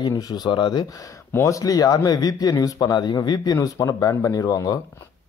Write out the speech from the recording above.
Issues வராது. Mostly யாருமே VPN use பண்ணாதீங்க. VPN use பண்ண பேன் பண்ணிடுவாங்க.